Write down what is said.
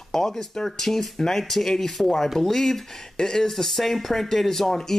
August 13th, 1984. I believe it is the same print date as on